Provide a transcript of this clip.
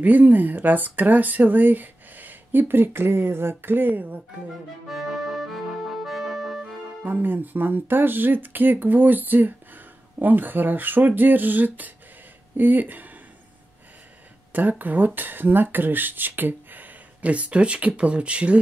Бины, раскрасила их и приклеила, клеила, клеила. Момент монтаж, жидкие гвозди. Он хорошо держит. И так вот на крышечке листочки получились.